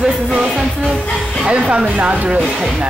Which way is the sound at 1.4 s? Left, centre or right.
Centre.